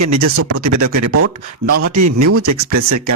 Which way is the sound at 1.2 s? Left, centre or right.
Right.